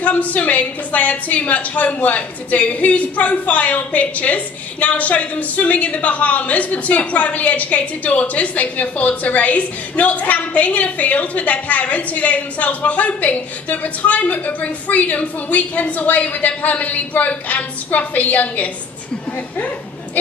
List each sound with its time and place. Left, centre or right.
0.0 s a woman's voice: left